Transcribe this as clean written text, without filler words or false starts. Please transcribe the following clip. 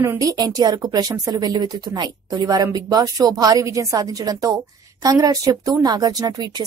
నుండి ఎన్టీఆర్ కు ప్రశంసలు వెల్లువెత్తుతున్నాయి. తొలివారం big boss show భారీ విజయం సాధించడంతో కంగ్రాట్స్ చెప్తూ నాగార్జున ట్వీట్ చేశారు.